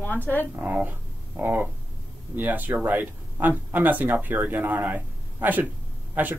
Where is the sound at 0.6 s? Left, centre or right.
Right.